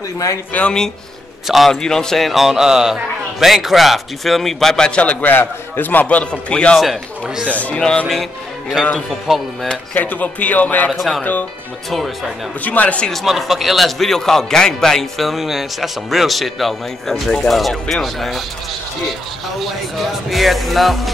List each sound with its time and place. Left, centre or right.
0.5 s speech: left
1.7 s a man's voice: centre
5.3 s speech: left; by 6.8 s centre
6.8 s speech: centre
7.4 s speech: left
8.9 s a man's voice: centre
9.7 s speech: left
10.9 s a man's voice: centre
12.6 s speech: left
13.1 s a man's voice: centre
19.6 s a man's voice: centre